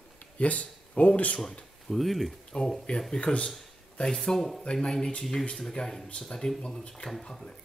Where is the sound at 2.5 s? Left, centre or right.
Left.